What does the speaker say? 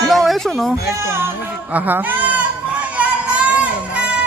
No, eso no. Ajá.